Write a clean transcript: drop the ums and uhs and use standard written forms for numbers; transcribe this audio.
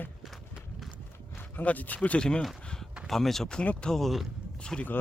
한 가지 팁을 드리면 밤에 저 풍력타워 소리가.